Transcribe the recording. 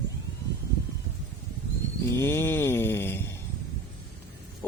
นี่